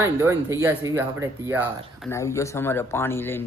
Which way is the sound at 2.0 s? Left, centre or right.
Centre.